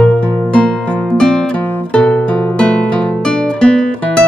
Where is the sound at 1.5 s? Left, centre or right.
Left.